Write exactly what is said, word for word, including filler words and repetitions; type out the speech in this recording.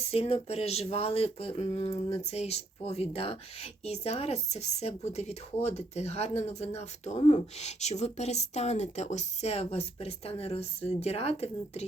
Сильно переживали на цей повід, да? І зараз це все буде відходити. Гарна новина в тому, що ви перестанете, ось це вас перестане роздирати внутрі.